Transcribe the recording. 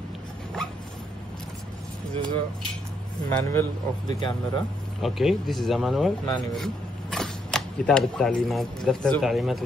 This is a manual of the camera. Okay, this is a manual. Manual. كتاب التعليمات، دفتر تعليمات.